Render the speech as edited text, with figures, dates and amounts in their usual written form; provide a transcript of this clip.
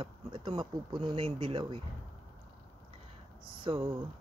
Ito mapupuno na yung dilaw eh. So,